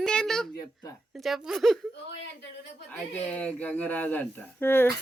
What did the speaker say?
నేను చెప్తా. చెప్పు. అయితే గంగరాజు అంట.